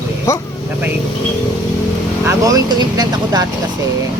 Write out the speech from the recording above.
Ha? Napahilot ko na to. Going to implant ako dati kasi.